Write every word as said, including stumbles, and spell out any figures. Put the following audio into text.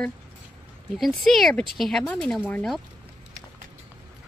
You can see her, but you can't have mommy no more. Nope.